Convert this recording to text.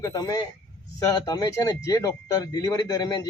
કે તમે છે ને જે ડૉક્ટર ડિલિવરી દરમિયાન.